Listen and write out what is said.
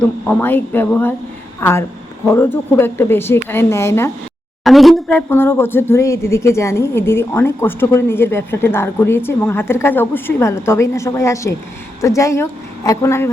একদম অমায়িক ব্যবহার, আর খরচও খুব একটা বেশি এখানে নেয় না। আমি কিন্তু প্রায় 15 বছর ধরে এই দিদিকে জানি। এই দিদি অনেক কষ্ট করে নিজের ব্যবসাটা দাঁড় করিয়েছে এবং হাতের কাজ অবশ্যই ভালো, তবেই না সবাই আসে। তো যাই হোক, এখন আমি।